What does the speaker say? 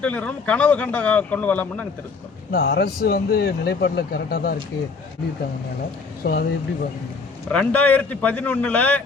நிறுவனம் கனவு கண்ட கொண்டு வரலாம்னு நாங்கள் தெரிவிக்கிறோம். இல்லை, அரசு வந்து நிலைப்பாட்டில் கரெக்டாக தான் இருக்குது சொல்லியிருக்காங்க மேலே. ஸோ அதை எப்படி பார்க்குறீங்க? 2011